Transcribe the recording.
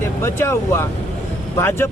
બચાવવા ભાજપ.